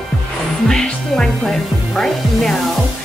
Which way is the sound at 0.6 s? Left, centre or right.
Centre.